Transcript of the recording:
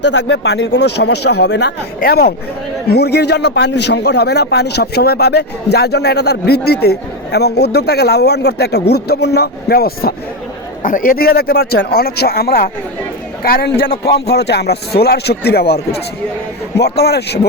থাকবে, পানির কোনো সমস্যা হবে না এবং মুরগির জন্য পানির সংকট হবে না, পানি সবসময় পাবে, যার জন্য এটা তার বৃদ্ধিতে এবং উদ্যোক্তাকে লাভবান করতে একটা গুরুত্বপূর্ণ ব্যবস্থা। আর এদিকে দেখতে পাচ্ছেন অনেক সময় আমরা কারেন্ট যেন কম খরচে আমরা সোলার শক্তি ব্যবহার করছি। বর্তমানে।